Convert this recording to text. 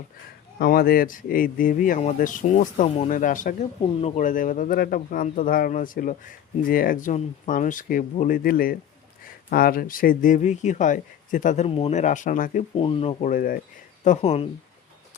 আমাদের এই দেবী আমাদের সমস্ত মনের আশাকে পূর্ণ করে দেবে। তাদের একটা ভ্রান্ত ধারণা ছিল যে একজন মানুষকে বলি দিলে আর সেই দেবী কি হয় যে তাদের মনের আশা নাকি পূর্ণ করে দেয়। তখন।